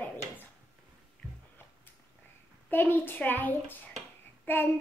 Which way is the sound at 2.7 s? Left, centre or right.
Left.